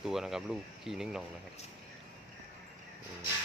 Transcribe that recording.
ตัวนะครับ ลูกพี่นิ่งหน่องนะครับ